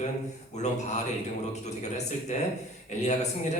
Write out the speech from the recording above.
물론 바알의 이름으로 기도 대결을 했을 때 엘리야가 승리를.